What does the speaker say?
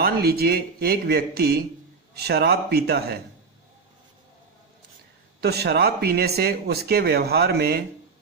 मान लीजिए एक व्यक्ति शराब पीता है, तो शराब पीने से उसके व्यवहार में।